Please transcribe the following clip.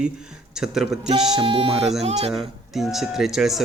छत्रपती शंभू महाराजांच्या 343.